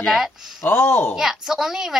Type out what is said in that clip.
That. Oh. Yeah, so only when